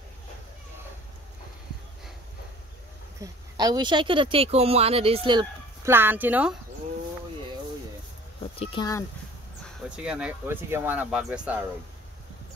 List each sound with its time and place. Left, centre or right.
3.2 s a woman's voice: centre
8.5 s speech: centre
9.8 s speech: centre